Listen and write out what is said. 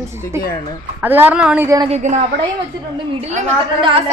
അത് കാരണമാണ് ഇത് കണക്ക് നിൽക്കുന്നത്. അവിടെയും വെച്ചിട്ടുണ്ട്, മിഡിലും വെച്ചിട്ടുണ്ട്, ആ.